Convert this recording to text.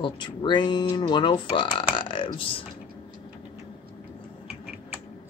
All-terrain 105s.